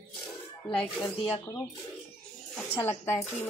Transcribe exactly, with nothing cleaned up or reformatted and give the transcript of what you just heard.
Like कर दिया करो, अच्छा लगता है कि।